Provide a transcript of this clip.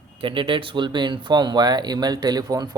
Candidates will be informed via email, telephone.